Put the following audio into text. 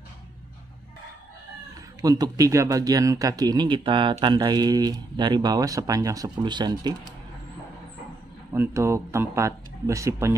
Untuk tiga bagian kaki ini kita tandai dari bawah sepanjang 10 cm untuk tempat besi.